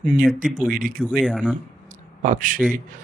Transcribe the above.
ഞെട്ടിപ്പോയിരിക്കുകയാണ്. പക്ഷേ